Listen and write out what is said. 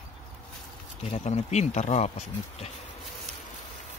Tehdään tämmönen pintaraapasu nyt.